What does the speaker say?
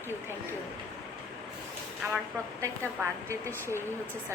You, thank you. আমার প্রত্যেকটা বার্থডেতে সেই হচ্ছে।